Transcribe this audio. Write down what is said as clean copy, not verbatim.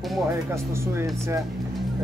Допомога, яка стосується.